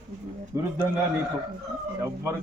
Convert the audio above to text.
విరుద్ధంగా నీకు ఎవ్వరు.